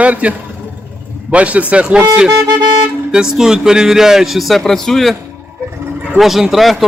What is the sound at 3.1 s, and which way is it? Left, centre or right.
A man's voice, centre.